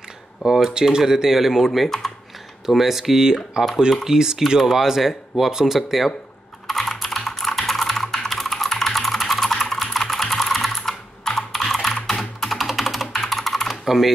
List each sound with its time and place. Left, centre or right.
0.4 s speech: right
0.8 s speech: centre
5.8 s speech: centre
6.7 s computer keyboard: centre
13.1 s typing: centre